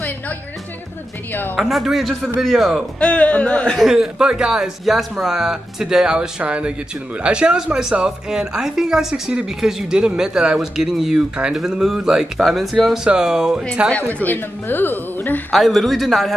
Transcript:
No, you were just doing it for the video. I'm not doing it just for the video. I'm not. But guys, yes, Mariah, today I was trying to get you in the mood. I challenged myself, and I think I succeeded because you did admit that I was getting you kind of in the mood like 5 minutes ago. So technically, I was in the mood. I literally did not have